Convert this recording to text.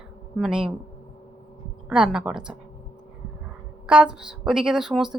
মানে রান্না করা যাবে। কাজ ওদিকে তো সমস্ত।